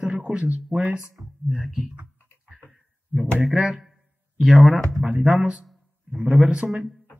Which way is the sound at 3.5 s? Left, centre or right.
Centre.